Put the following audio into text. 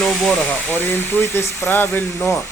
Ворога. Орієнтуйтесь правильно.